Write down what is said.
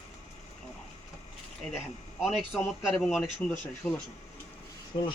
এই দেখেন, অনেক চমৎকার এবং অনেক সুন্দর শাড়ি, 1600, 1600।